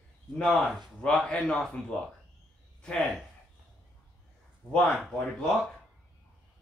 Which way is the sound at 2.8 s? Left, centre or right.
Centre.